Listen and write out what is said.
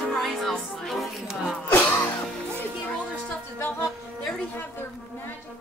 Oh my God. They gave all their stuff to Bellhop. They already have their magic.